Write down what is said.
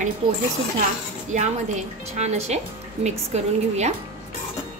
आणि पोहेसुद्धा यामध्ये छान असे मिक्स करून घेऊया.